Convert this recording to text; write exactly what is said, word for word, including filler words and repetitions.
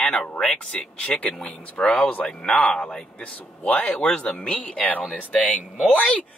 Anorexic chicken wings, bro. I was like, nah, like this, what? Where's the meat at on this thing, boy?